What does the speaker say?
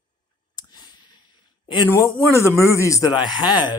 In one of the movies that I had